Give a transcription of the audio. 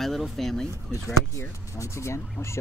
My little family, who's right here. Once again, I'll show.